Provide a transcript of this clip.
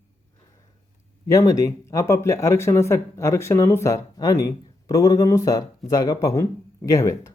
यामध्ये आपापल्या आरक्षणानुसार आणि प्रवर्गानुसार जागा पाहून घ्याव्यात.